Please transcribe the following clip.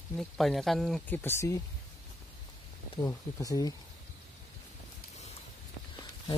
Ini kebanyakan ki besi. Tuh, ki besi. Nah,